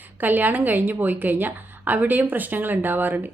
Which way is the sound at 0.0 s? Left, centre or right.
Right.